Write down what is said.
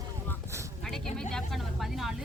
அடைக்கமை ஜாப்கா number 14.